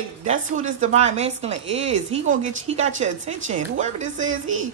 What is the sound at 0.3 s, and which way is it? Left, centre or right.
A woman's voice, centre.